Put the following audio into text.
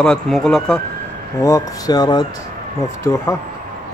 مغلقة، مواقف سيارات مفتوحة.